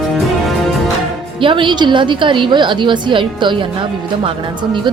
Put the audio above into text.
यावेळी जिल्हाधिकारी व आदिवासी आयुक्त यांना विविध मागण्यांचं निवेदन.